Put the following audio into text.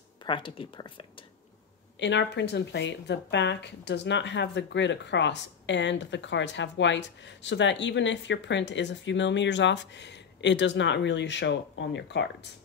Practically perfect. In our print and play, the back does not have the grid across and the cards have white, so that even if your print is a few millimeters off, it does not really show on your cards.